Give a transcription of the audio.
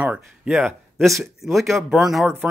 Yeah, this, look up Bernhardt.